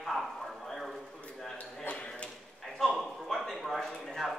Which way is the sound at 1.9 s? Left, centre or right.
Left.